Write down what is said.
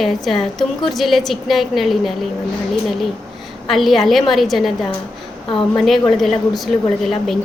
ತುಮಕೂರು ಜಿಲ್ಲೆ ಚಿಕ್ಕನಾಯಕನಹಳ್ಳಿನಲ್ಲಿ ಒಂದು ಹಳ್ಳಿನಲ್ಲಿ ಅಲ್ಲಿ ಅಲೆಮಾರಿ ಜನದ ಮನೆಗಳಿಗೆಲ್ಲ, ಗುಡಿಸಲುಗಳಿಗೆಲ್ಲ ಬೆಂಕಿ.